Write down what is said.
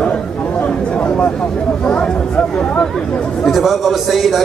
يتفضل السيد.